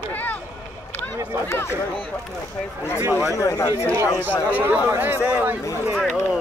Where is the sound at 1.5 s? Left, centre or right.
Left.